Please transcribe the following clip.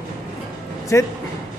Sit.